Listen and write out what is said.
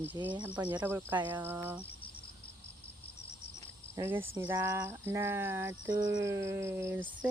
한번 열어볼까요? 열겠습니다. 하나, 둘, 셋.